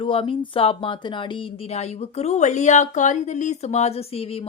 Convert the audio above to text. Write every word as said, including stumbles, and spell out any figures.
ಅಮೀನ್ ಸಾಬ್ ಮಾತನಾಡಿ, ಇಂದಿನ ಯುವಕರು ಒಳ್ಳೆಯ ಕಾರ್ಯದಲ್ಲಿ ಸಮಾಜ ಸೇವೆ.